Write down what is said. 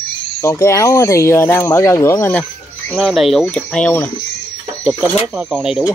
Còn cái áo thì đang mở ra rửa anh em, nó đầy đủ chụp heo nè, chụp cái nước nó còn đầy đủ.